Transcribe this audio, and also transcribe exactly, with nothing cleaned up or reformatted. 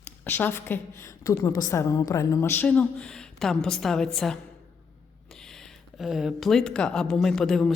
Шафки. Тут ми поставимо пральну машину, там поставиться е, плитка, або ми подивимося.